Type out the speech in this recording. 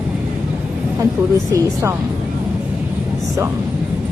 ท่านปู่ฤาษีส่อง ส่อง